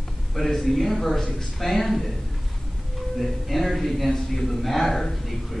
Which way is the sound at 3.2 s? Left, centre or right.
Centre.